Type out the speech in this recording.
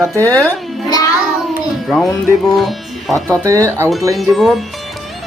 Brown দেব, পাতাতে outline দেব।